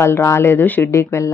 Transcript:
వాళ్ళు రాలేదు, షిర్డీకి వెళ్ళాలి.